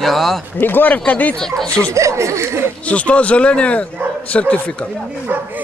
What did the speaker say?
Егоров кадица. С този зеления сертификат.